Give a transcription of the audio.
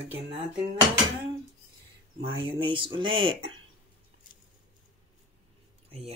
Lagyan natin ng mayonnaise uli. Ayan.